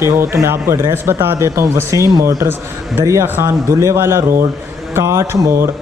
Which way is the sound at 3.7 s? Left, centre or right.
Right.